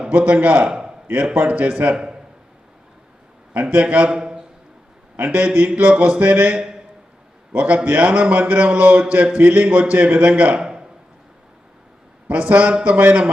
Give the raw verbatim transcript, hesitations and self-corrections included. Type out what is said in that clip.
అద్భుతంగా ఏర్పాటు చేశారు. అంతేకాదు, అంటే దీంట్లోకి వస్తేనే ఒక ధ్యాన మందిరంలో వచ్చే ఫీలింగ్ వచ్చే విధంగా ప్రశాంతమైన.